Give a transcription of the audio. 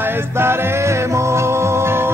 Estaremos.